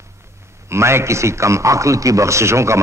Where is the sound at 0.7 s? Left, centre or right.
Right.